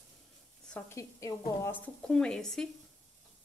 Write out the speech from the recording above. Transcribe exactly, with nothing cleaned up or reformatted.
Só que eu gosto com esse.